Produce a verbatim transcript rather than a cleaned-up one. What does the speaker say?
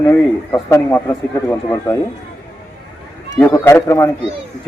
అనేవి ప్రస్తుతానికి మాత్రం సీక్రెట్గా ఉంచబడతాయి. ఈ యొక్క కార్యక్రమానికి.